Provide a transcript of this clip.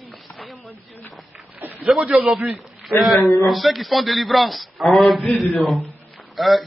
Je vous dis aujourd'hui, ceux qui font délivrance,